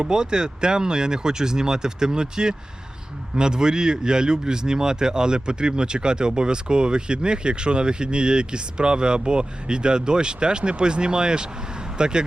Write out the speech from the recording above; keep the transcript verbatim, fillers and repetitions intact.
Роботи темно, я не хочу знімати в темноті. На дворі я люблю знімати, але потрібно чекати обов'язково вихідних. Якщо на вихідні є якісь справи або йде дощ, теж не познімаєш. Так як